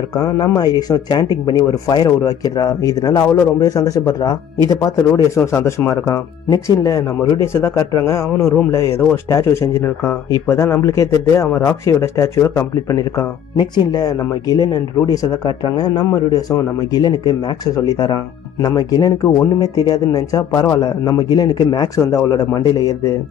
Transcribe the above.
இருக்கான். நம்ம ஐரிஸும் சாண்டிங் பண்ணி ஒரு ஃபயரை உருவாக்கிடுறா. இதனால அவளும் ரொம்பவே சந்தோஷப்படுறா. இதை பார்த்து ரூடியஸும் சந்தோஷமா இருக்கான். நெக்ஸ்ட் சீன்ல நம்ம ரூடியஸை தான் காட்டுறாங்க. அவனும் ரூம்ல ஏதோ ஒரு ஸ்டாச்சு செஞ்சுன்னு இருக்கான். இப்போதான் நம்மளுக்கே தெரியுது அவன் ராக்ஸியோட ஸ்டாச்சுவை கம்ப்ளீட் பண்ணிருக்கான். நெக்ஸ்ட் சீன்ல நம்ம கிலன் அண்ட் ரூடியஸை தான் காட்டுறாங்க. நம்ம ரூடியஸும் நம்ம கிலனுக்கு மேக்ஸை சொல்லி தரான். நம்ம கிலனுக்கு ஒண்ணுமே தெரியாதுன்னு நினைச்சா பரவாயில்ல, நம்ம கிலனுக்கு மேக்ஸ் வந்து அவளோட மண்டையில ஏறுது.